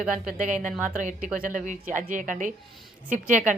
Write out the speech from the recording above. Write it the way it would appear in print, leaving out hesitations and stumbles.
కానీ పెద్దగా అయిందని మాత్రం ఎట్టి క్వశ్చన్లో అది చేయకండి, స్కిప్ చేయకండి.